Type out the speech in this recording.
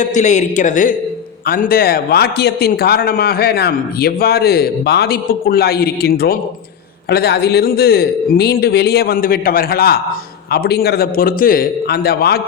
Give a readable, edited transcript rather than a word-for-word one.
இருக்கிறது. அந்த வாக்கியத்தின் காரணமாக நாம் எவ்வாறு பாதிப்புக்குள்ளாயிருக்கின்றோம் அல்லது அதிலிருந்து மீண்டு வெளியே வந்துவிட்டவர்களா அப்படிங்கிறத பொறுத்து அந்த.